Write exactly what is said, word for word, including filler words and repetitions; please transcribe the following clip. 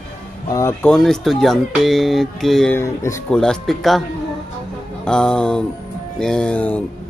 Uh, con estudiante que escolástica uh, eh,